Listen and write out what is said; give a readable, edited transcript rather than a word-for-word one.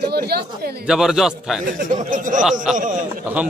जबरदस्त फैन है। तो हम।